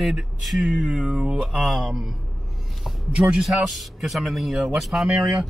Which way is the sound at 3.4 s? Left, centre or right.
Centre.